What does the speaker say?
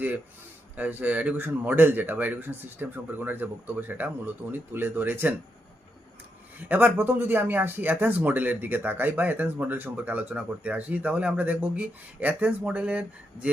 যে education model যেটা বা এডুকেশন সিস্টেম সম্পর্কে ওনার যে বক্তব্য সেটা মূলত উনি তুলে ধরেছেন। এবার প্রথম যদি আমি আসি অ্যাথেন্স মডেলের দিকে তাকাই বা অ্যাথেন্স মডেল সম্পর্কে আলোচনা করতে আসি, তাহলে আমরা দেখব কি অ্যাথেন্স মডেলের যে